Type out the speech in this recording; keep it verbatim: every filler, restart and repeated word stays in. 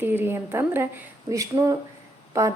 ಅಂತಂದ್ರೆ ವಿಷ್ಣು ಪಾದ.